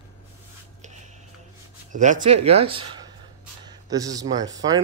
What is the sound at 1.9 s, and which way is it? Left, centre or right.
Speech, right.